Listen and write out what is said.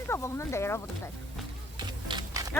먹는데 여러분들.